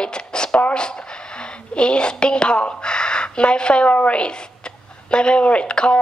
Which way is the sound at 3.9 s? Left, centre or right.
Left.